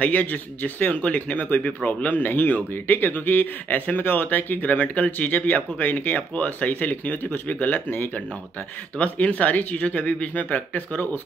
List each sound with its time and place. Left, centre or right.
0.0 s speech: left